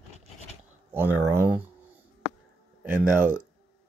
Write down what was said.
on their own. And now